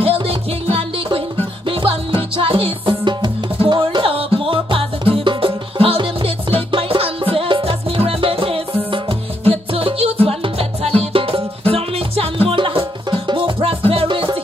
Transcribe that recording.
Hail the king and the queen, me burn me chalice. More love, more positivity. All them did slave my ancestors, me reminisce. Get to youth one better liberty. So me chant more life, more prosperity.